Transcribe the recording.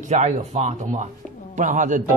加一个发，懂吗？不然的话这。